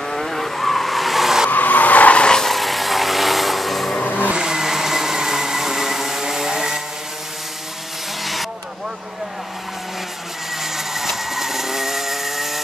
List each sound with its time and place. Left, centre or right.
0.1 s vehicle: centre
1.5 s vehicle: left
2.2 s vehicle: centre
2.5 s vehicle: centre
4.0 s vehicle: left
4.3 s blender: centre
8.2 s vehicle: centre
10.5 s chainsaw: centre